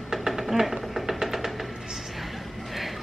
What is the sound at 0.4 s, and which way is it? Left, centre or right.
Chopping, centre.